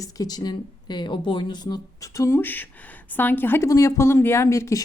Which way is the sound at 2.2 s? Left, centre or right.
Left.